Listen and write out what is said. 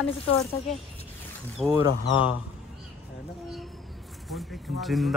से तोड़ सके। वो रहा है ना जिंदा।